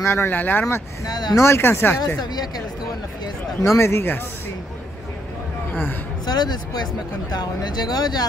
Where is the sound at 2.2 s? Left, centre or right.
Left.